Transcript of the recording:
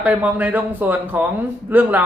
ไปมองในตรงส่วนของเรื่องราว